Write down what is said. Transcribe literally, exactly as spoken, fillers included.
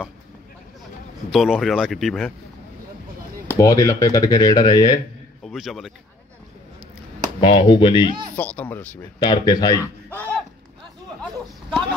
दोनों हरियाणा की टीम है। बहुत ही लंबे कद के रेडर है ये। विजय मलिक बाहुबली सात नंबर जर्सी में। तार देसाई।